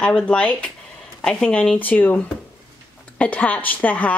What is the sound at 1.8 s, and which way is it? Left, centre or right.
Speech, left.